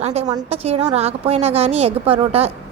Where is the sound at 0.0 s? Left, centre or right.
Right.